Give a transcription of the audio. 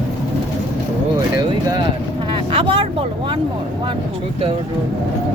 ও, এটা ওই গান। হ্যাঁ, আবার বলো, one more, one more. সুতা।